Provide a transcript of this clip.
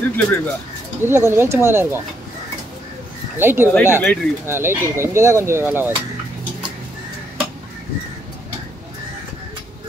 இருட்டில் எப்படி இருக்கா? இருட்டில் கொஞ்சம் வெளிச்சமாக தானே இருக்கும். லைட் இருக்கும். லைட் இருக்கு. லைட் இருக்கும். இங்கே தான் கொஞ்சம் வேலை ஆகாது.